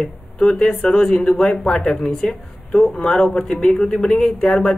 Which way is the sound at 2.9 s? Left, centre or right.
Centre.